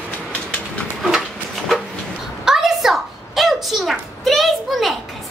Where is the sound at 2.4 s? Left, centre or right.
Centre.